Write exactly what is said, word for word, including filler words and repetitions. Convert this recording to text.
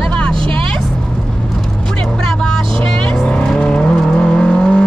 Levá šest, bude pravá šest.